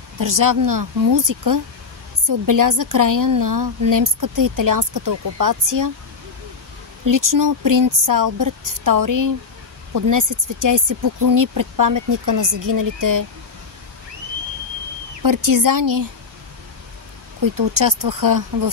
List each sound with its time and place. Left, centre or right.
0.2 s a woman's voice: right
7.1 s a woman's voice: right
15.2 s a woman's voice: right
17.7 s a woman's voice: right